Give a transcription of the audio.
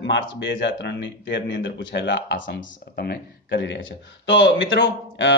March 2013ની અંદર પૂછાયેલા આ સમ્સ તમે કરી રહ્યા છો. તો મિત્રો,